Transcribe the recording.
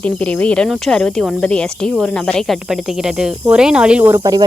பிரிவு 269 ST ஒரு நபரை கட்டுப்படுத்துகிறது. ஒரே நாளில் ஒரு பரிவர்த்தனை.